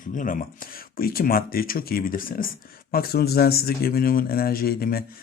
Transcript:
Ama bu iki maddeyi çok iyi bilirsiniz. Maksimum düzensizlik ve minimum enerji eğilimi.